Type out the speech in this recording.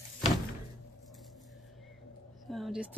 So just